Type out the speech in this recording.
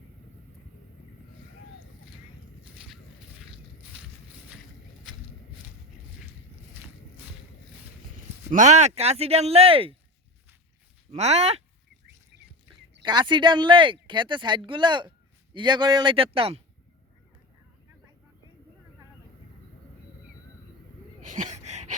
মা কাশি টানলে, মা কাশি টানলে খেতে সাইডগুলো ইয়া করে লাইতাম।